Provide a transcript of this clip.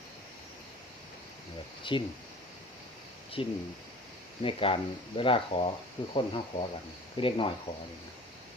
ชิน ชินในการเวลาขอ คือคนเฮาขอกัน คือเด็กน้อยขอนี่นะ